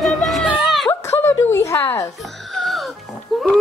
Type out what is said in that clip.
What color do we have?